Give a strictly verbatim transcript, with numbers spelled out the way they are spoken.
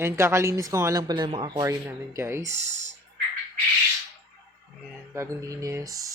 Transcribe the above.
And kakalinis ko nga lang pala ng mga aquarium namin, guys. Ayan, bagong linis.